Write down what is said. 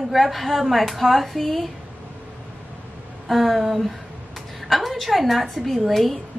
Grubhub my coffee. I'm gonna try not to be late.